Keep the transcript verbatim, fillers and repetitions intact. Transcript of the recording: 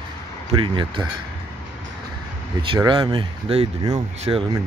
Принято вечерами, да и днем целыми.